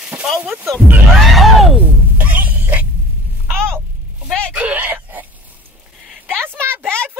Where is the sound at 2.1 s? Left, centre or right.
Right.